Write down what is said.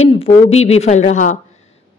वो भी विफल रहा।